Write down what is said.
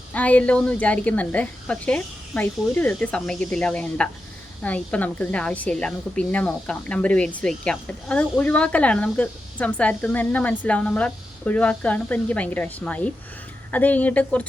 ആയല്ലോ എന്ന് വിചാരിക്കുന്നുണ്ട്. പക്ഷേ വൈഫ് ഒരു വിധത്തിൽ സമ്മതിക്കത്തില്ല, വേണ്ട, ഇപ്പം നമുക്കിതിന്റെ ആവശ്യമില്ല, നമുക്ക് പിന്നെ നോക്കാം, നമ്പർ മേടിച്ച് വെക്കാം. അത് ഒഴിവാക്കലാണ്, നമുക്ക് സംസാരത്തിൽ നിന്ന് തന്നെ മനസ്സിലാവും നമ്മളെ ഒഴിവാക്കുകയാണ്. അപ്പോൾ എനിക്ക് ഭയങ്കര വിഷമമായി. അത് കഴിഞ്ഞിട്ട് കുറച്ച്.